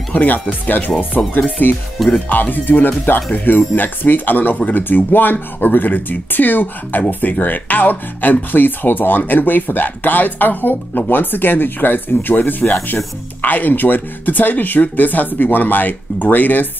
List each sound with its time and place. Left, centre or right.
0.1 s speech: left